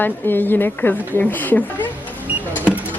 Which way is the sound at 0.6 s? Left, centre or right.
Left.